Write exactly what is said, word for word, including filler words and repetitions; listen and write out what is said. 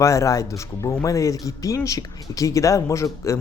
Райдужку, бо у мене є такий пінчик, який кидає, може, е,